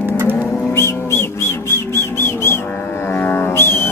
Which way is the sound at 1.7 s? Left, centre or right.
Left.